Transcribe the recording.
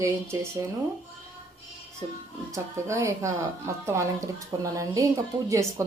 చేయించేసాను. చక్కగా ఇక మొత్తం అలంకరించుకున్నానండి. ఇంకా పూజ చేసుకుందాం.